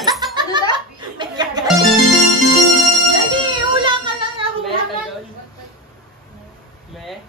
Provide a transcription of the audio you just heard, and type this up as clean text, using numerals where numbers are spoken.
Ano daw? Dali, hula ka lang na hula. Metagon. Me.